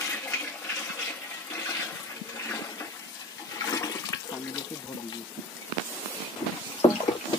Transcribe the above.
पानी लेके भर दीजिए।